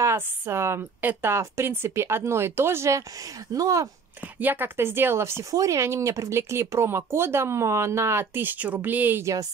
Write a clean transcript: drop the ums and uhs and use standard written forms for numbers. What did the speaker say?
Это, в принципе, одно и то же, но я как-то сделала в Сефоре, они меня привлекли промокодом на 1000 рублей.